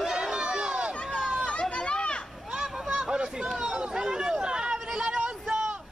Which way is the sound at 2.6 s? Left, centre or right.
Right.